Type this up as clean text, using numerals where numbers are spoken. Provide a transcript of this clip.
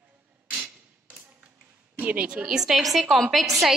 ये देखिए इस टाइप से कॉम्पैक्ट साइज।